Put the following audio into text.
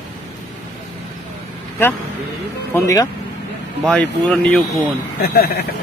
क्या फोन दिखा भाई, पूरा न्यू फोन।